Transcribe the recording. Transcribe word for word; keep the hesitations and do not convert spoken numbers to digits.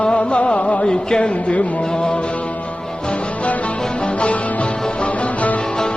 Ay kendim.